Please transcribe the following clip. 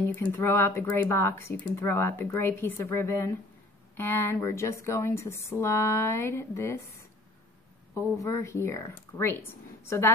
You can throw out the gray box, you can throw out the gray piece of ribbon, and we're just going to slide this over here. Great. So that